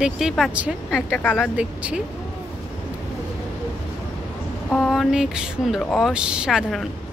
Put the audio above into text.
দেখতেই পাচ্ছেন একটা কালার দেখছি, অনেক সুন্দর, অসাধারণ।